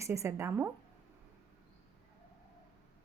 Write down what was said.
చేసేద్దాము.